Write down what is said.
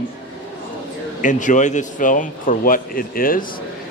Enjoy this film for what it is.